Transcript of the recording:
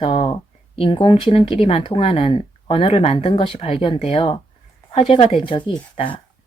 인공지능끼리만 통하는 언어를 만든 것이 발견되어 화제가 된 적이 있다.